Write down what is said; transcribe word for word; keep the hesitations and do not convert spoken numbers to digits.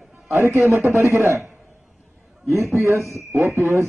அறிக்கையை மட்டும் படிக்கிறேன். EPS, OPS.